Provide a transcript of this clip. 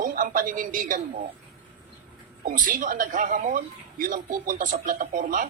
Kung ang paninindigan mo, kung sino ang naghahamon, yun ang pupunta sa plataforma.